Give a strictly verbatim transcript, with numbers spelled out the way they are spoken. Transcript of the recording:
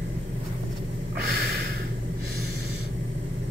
(no speech)